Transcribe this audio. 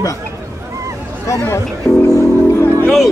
Come on. Yo.